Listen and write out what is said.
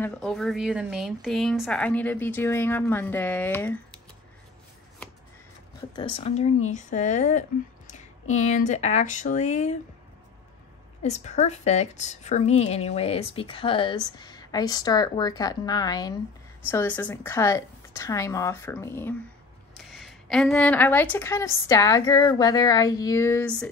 Kind of overview the main things that I need to be doing on Monday. Put this underneath it, and it actually is perfect for me anyways, because I start work at 9, so this doesn't cut the time off for me. And then I like to kind of stagger whether I use